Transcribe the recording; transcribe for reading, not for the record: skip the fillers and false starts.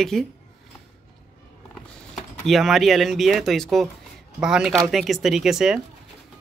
देखिए ये हमारी LNB है, तो इसको बाहर निकालते हैं किस तरीके से है।